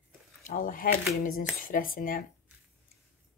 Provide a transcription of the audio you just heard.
Allah hər birimizin süfrəsinə.